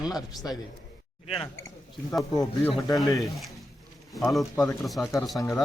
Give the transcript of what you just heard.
ಅರ್ಪಿಸ್ತಾ ಇದ್ದೀವಿ. ಚಿಂತಾಕು ಬಿ ಹೊಡ್ಡಳ್ಳಿ ಹಾಲು ಉತ್ಪಾದಕರ ಸಹಕಾರ ಸಂಘದ.